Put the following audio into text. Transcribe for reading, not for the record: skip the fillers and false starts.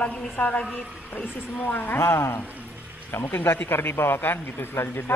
Lagi misal lagi terisi semua kan? Nah, nggak mungkin gelar tikar di bawah kan, gitu istilahnya. Jadi.